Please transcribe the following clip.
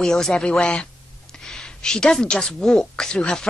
Wheels everywhere. She doesn't just walk through her